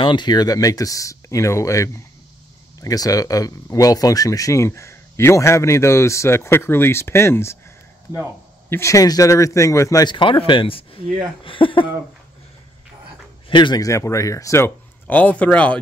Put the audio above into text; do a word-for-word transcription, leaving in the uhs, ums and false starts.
Here that make this, you know, a, I guess a, a well-functioning machine. You don't have any of those uh, quick release pins. No. You've changed out everything with nice cotter No. pins. Yeah. Uh, Here's an example right here. So all throughout,